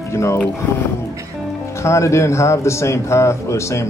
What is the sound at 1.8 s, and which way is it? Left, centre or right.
Speech, left.